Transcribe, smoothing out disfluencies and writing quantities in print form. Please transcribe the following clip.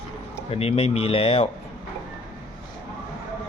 ตอนนี้ไม่มีแล้ว